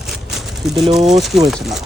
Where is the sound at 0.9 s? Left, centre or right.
Centre.